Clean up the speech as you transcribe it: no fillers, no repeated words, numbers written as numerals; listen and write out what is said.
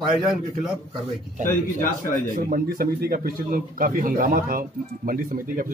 पाए जाए उनके खिलाफ कार्रवाई की जाएगी। सर, इनकी जांच कराई जाएगी। मंडी समिति का पिछले दिनों काफी हंगामा था। मंडी समिति का।